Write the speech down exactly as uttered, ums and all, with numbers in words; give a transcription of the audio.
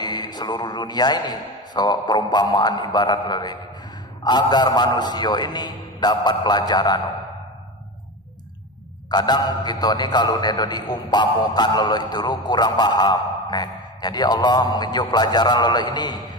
Seluruh dunia ini. So, perumpamaan ibarat lolo ini agar manusia ini dapat pelajaran. Kadang kita ni kalau nedo diumpamakan lolo itu kurang paham. Nah, jadi Allah menunjuk pelajaran lolo ini.